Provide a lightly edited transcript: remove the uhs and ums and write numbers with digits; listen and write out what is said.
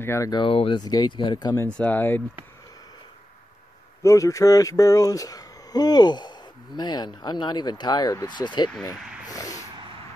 Gotta go. This gate's gotta come inside. Those are trash barrels. Oh, man, I'm not even tired. It's just hitting me.